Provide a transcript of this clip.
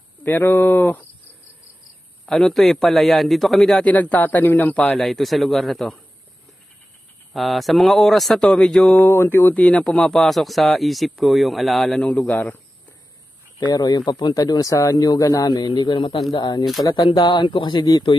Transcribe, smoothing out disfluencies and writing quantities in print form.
Pero ano to eh, palayan. Dito kami dati nagtatanim ng palay, ito sa lugar na to. Sa mga oras na to, medyo unti-unti na pumapasok sa isip ko yung alaala ng lugar. Pero yung papunta doon sa nyuga namin, hindi ko na matandaan. Yung palatandaan ko kasi dito,